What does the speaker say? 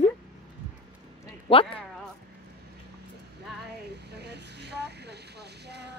Good Walk. girl. Nice. And then speed up and then slow down.